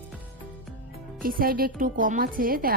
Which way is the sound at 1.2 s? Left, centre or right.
Right.